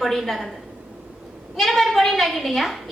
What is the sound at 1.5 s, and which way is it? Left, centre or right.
A woman's voice, centre.